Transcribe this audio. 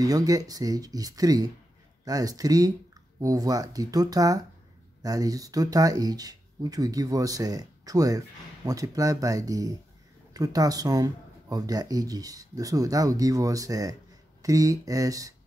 Youngest age is 3. That is 3 over the total, that is total age, which will give us 12 multiplied by the total sum of their ages. So that will give us 3s.